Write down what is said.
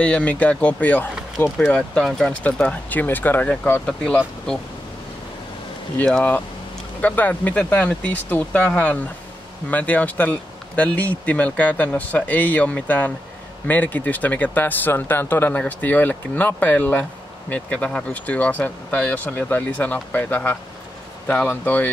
Ei ole mikään kopio, että tää on kans tätä Jimmy's Garagen kautta tilattu. Ja katsotaan, että miten tää nyt istuu tähän. Mä en tiedä, onko tällä liittimellä käytännössä ei ole mitään merkitystä, mikä tässä on. Tää on todennäköisesti joillekin napeille, mitkä tähän pystyy tai jos on jotain lisänappeja tähän. Täällä on toi.